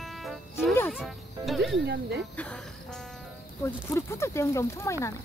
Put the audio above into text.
신기하지? 완전 신기한데? 와, 이거 불이 붙을 때 연기 엄청 많이 나네.